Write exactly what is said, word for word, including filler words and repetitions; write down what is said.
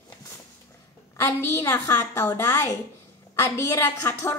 อันนี้ราคาเต่าได้ อันนี้ราคาเท่า